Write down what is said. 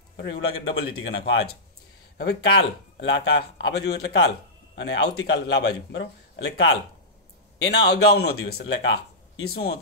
બરાબર? એવું લાગે ડબલ લીટી કરી નાખો આજ. હવે કાલ એટલે આ બાજુ એટલે કાલ, અને આવતીકાલ એટલે આ બાજુ, બરાબર? એટલે કાલ એના અગાઉનો દિવસ એટલે કા એ શું હતો?